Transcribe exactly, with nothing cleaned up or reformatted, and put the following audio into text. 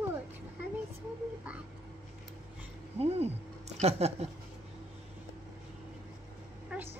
Mm.